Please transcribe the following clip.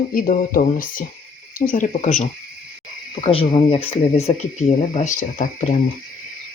І до готовності. Ну, зараз покажу. Покажу вам, як сливи закипіли. Бачите, отак прямо.